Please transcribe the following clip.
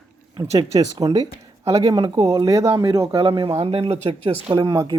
Check చేసుకోండి. అలాగే మనకు లేదా మీరు ఒకవేళ మేము ఆన్లైన్లో చెక్ చేసుకోలేము, మాకు.